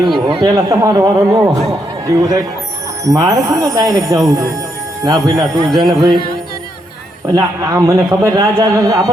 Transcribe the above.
પેલા તમારો વારો લેવો. એવું થાય. મારે શું ડાયરેક્ટ જવું છે? ના ભાઈ ના, તું જને ભાઈ. એટલે આ મને ખબર રાજા આપણે.